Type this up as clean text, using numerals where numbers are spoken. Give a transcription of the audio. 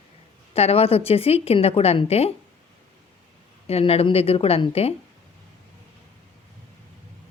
తర్వాత వచ్చేసి కింద కూడా అంతే, ఇలా నడుము దగ్గర కూడా అంతే.